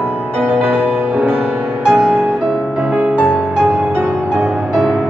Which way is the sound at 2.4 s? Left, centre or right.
Centre.